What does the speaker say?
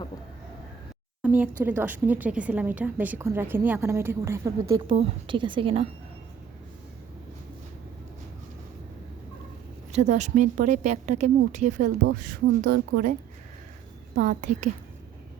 আমি actually 10 minute রেখেছিলাম, এটা বেশিক্ষণ রাখিনি। এখন আমি এটাকে উঠাই ফেলবো, দেখবো ঠিক আছে কিনা। এটা 10 মিনিট পরে প্যাকটাকে আমি উঠিয়ে ফেলবো সুন্দর করে পা থেকে।